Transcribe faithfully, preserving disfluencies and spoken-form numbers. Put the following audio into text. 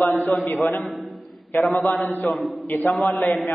ጾም ቢሆንም የረመዳንን ጾም የተሟላ።